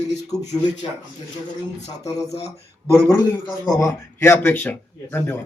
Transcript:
खूप शुभेच्छा आणि त्यांच्याकडून साताराचा भरभरून विकास व्हावा हे अपेक्षा. धन्यवाद.